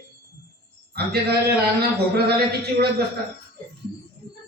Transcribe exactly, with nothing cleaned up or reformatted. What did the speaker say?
आमच्या झाले लहान लहान खोबरं झाले, ती चिवडत बसतात.